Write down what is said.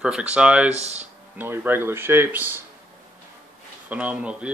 Perfect size, no irregular shapes, phenomenal view.